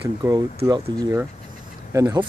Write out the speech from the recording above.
Can grow throughout the year, and hopefully.